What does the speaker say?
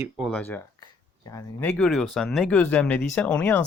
Olacak. Yani ne görüyorsan, ne gözlemlediysen onu yansıtacaksın.